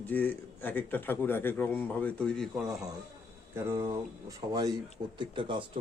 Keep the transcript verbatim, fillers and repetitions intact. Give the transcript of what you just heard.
যে এক একটা ঠাকুর এক এক রকমভাবে তৈরি করা হয়, কেন সবাই প্রত্যেকটা কাস্টমার।